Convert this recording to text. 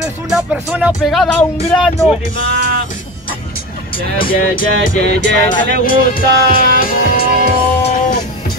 Es una persona pegada a un grano. Última. Yeah, yeah, yeah, yeah, yeah. ¿Qué le gusta?